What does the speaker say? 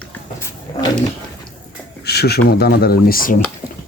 আর সুষম দানাদারের মিশ্রণ।